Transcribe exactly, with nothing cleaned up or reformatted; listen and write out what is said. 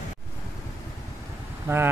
Nah.